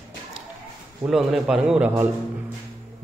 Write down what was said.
உள்ளே வந்தோடனே பாருங்கள் ஒரு ஹால்.